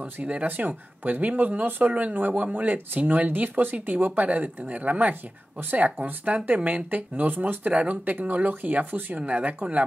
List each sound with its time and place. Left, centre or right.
0.0 s speech: right